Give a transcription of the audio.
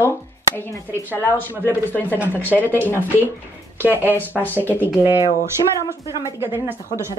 Έγινε τρίψαλα, όσοι με βλέπετε στο Instagram θα ξέρετε, είναι αυτή και έσπασε και την κλαίω. Σήμερα όμως που πήγαμε με την Κατερίνα στα Χόντο.